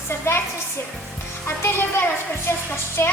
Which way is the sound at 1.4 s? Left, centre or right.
Left.